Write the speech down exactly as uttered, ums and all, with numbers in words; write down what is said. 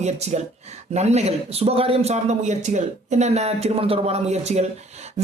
முயற்சிகள் நன்மைகள். சுபகாரியம் சார்ந்த முயற்சிகள் என்னென்ன? திருமணம் தொடர்பான முயற்சிகள்.